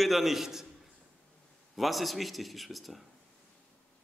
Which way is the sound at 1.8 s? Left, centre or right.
Centre.